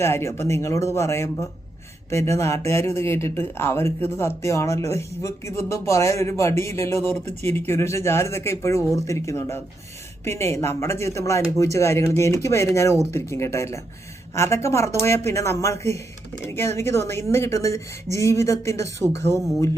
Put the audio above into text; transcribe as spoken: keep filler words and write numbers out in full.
കാര്യം. അപ്പം നിങ്ങളോട് പറയുമ്പോൾ ഇപ്പം എന്റെ നാട്ടുകാരും ഇത് കേട്ടിട്ട് അവർക്കിത് സത്യമാണല്ലോ, ഇവക്കിതൊന്നും പറയാനൊരു മടിയില്ലല്ലോ എന്നോർത്ത് ചിരിക്കും. പക്ഷെ ഞാനിതൊക്കെ ഇപ്പോഴും ഓർത്തിരിക്കുന്നുണ്ടാകും. പിന്നെ നമ്മുടെ ജീവിതത്തിൽ നമ്മൾ അനുഭവിച്ച കാര്യങ്ങൾ എനിക്ക് പേര് ഞാൻ ഓർത്തിരിക്കും കേട്ടോ. എല്ലാം അതൊക്കെ മറന്നുപോയാൽ പിന്നെ നമ്മൾക്ക് എനിക്ക് എനിക്ക് തോന്നുന്നു ഇന്ന് കിട്ടുന്ന ജീവിതത്തിന്റെ സുഖവും മൂല്യവും.